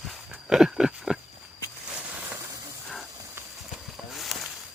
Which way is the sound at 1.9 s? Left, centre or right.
Centre.